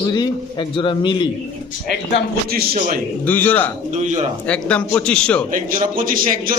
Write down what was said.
এক জোড়া মিলি। একদম 2500 ভাই। দুই জোড়া? দুই জোড়া। একদম 2500। এক জোড়া 2500, এক জোড়া।